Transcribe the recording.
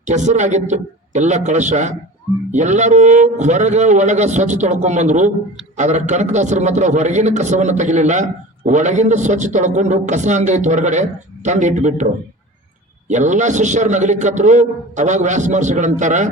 ಕೆಸರಾಗಿತ್ತು ಎಲ್ಲ ಕಳಶ. ಎಲ್ಲರೂ ಹೊರಗ ಒಳಗ ಸ್ವಚ್ಛ ತೊಳ್ಕೊಂಬಂದ್ರು. ಆದ್ರ ಕನಕದಾಸರು ಮಾತ್ರ ಹೊರಗಿನ ಕಸವನ್ನು ತೆಗಿಲಿಲ್ಲ, ಒಳಗಿಂದ ಸ್ವಚ್ಛ ತೊಳ್ಕೊಂಡು ಕಸ ಹಂಗೈತು ಹೊರಗಡೆ ತಂದು ಇಟ್ಬಿಟ್ರು. ಎಲ್ಲಾ ಶಿಷ್ಯರು ನಗಲಿಕತ್ರು. ಅವಾಗ ವ್ಯಾಸ ಮಹರ್ಷಿಗಳಂತಾರ.